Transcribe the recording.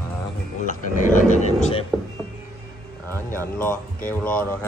Mình cũng lật cái này lên cho anh em xem. Đó, nhận lo keo lo rồi ha.